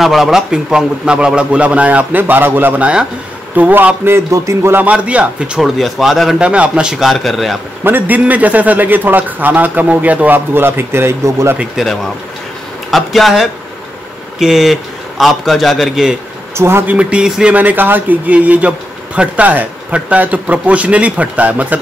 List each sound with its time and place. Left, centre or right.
0.0 s speech: centre; by 2.7 s right
2.8 s speech: centre
4.3 s a man's voice: right
4.8 s speech: right
5.6 s speech: centre
6.4 s a man's voice: centre
7.1 s speech: centre
7.8 s a man's voice: right
11.7 s a man's voice: centre
16.5 s speech: right
16.8 s speech: right
17.6 s speech: right